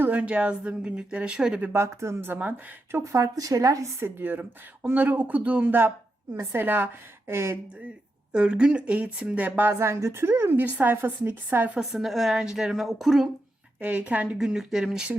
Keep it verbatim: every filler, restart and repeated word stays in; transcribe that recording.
Önce yazdığım günlüklere şöyle bir baktığım zaman çok farklı şeyler hissediyorum. Onları okuduğumda mesela e, örgün eğitimde bazen götürürüm bir sayfasını, iki sayfasını öğrencilerime okurum. E, kendi günlüklerimin işte.